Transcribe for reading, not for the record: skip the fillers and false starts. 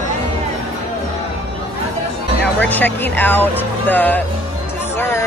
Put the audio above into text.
Now we're checking out the dessert.